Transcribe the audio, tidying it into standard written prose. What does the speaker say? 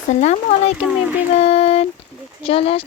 আসসালামু আলাইকুম এভরিওয়ান, চলে।